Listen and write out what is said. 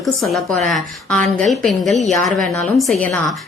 சொல்ல போறேன். ஆண்கள் பெண்கள் யார் வேணாலும் செய்யலாம்.